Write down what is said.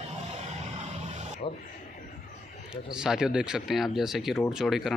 साथियों देख सकते हैं आप जैसे कि रोड चौड़ीकरण।